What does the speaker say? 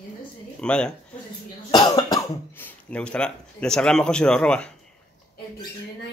Vaya. Pues el suyo no se Le gustará. Le sabrá mejor si lo roba. El que tienen ahí.